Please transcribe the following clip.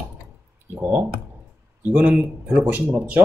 이거는 별로 보신 분 없죠?